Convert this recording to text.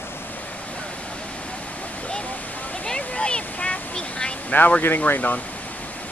Is there really a path behind? Now we're getting rained on.